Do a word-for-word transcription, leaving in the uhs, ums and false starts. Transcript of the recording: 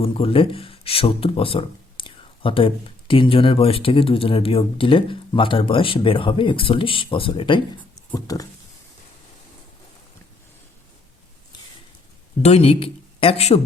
গুণ করলে সত্তর বছর। অতএব তিনজনের বয়স থেকে দুইজনের বিয়োগ দিলে মাতার বয়স বের হবে একচল্লিশ বছর। এটাই উত্তর। দৈনিক একশো।